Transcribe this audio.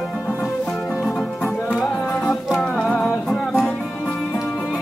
Να πας να.